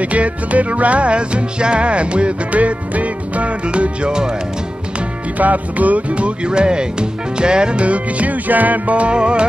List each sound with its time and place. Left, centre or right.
0.0 s music: right; by 4.4 s centre
5.4 s music: right